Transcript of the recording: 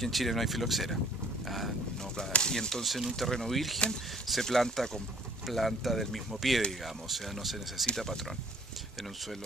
En Chile no hay filoxera. No, y entonces en un terreno virgen se planta con planta del mismo pie, digamos, o sea, no se necesita patrón en un suelo.